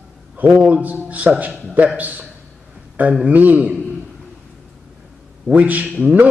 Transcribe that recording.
Holds such depths and meaning which no